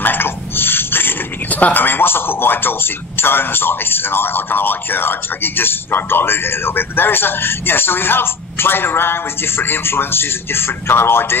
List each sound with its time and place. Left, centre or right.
0.0 s speech: left